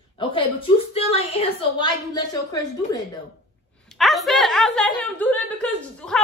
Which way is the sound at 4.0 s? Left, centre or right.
Centre.